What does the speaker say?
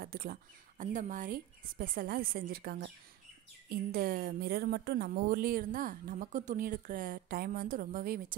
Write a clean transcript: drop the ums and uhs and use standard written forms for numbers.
பார்த்துக்கலாம். அந்த மாதிரி ஸ்பெஷலாக இது செஞ்சுருக்காங்க. இந்த மிரர் மட்டும் நம்ம ஊர்லேயும் இருந்தால் நமக்கும் துணி எடுக்கிற டைம் வந்து ரொம்பவே மிச்சம்.